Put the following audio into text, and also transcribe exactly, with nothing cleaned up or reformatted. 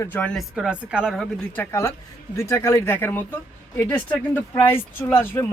Jointless করা আছে। Colour হবে দুইটা কালার, দুইটা কালার দেখার মতো। এই ড্রেসটা কিন্তু প্রাইস চলে আসবে।